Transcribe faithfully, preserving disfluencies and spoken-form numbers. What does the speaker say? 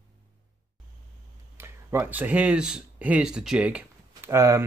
Right, so here's here's the jig. Um,